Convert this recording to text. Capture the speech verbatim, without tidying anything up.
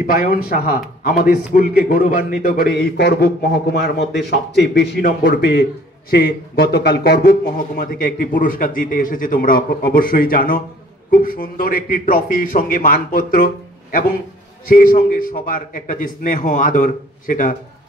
দীপায়ন সাহা আমাদের স্কুলকে গৌরবান্বিত করে এই করবুক মহকুমার মধ্যে সবচেয়ে বেশি নম্বর পেয়ে সে গতকাল করবুক মহকুমা থেকে একটি পুরস্কার জিতে এসেছে, তোমরা অবশ্যই জানো। খুব সুন্দর একটি ট্রফি, সঙ্গে মানপত্র এবং সেই সঙ্গে সবার একটা যে স্নেহ আদর সেটা।